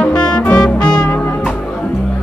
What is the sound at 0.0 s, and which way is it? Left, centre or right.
Music, centre.